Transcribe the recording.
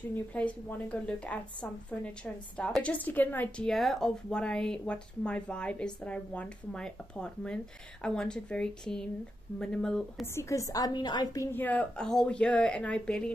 To a new place, we want to go look at some furniture and stuff, but just to get an idea of what my vibe is that I want for my apartment. I want it very clean, minimal, and see, because I mean, I've been here a whole year and I barely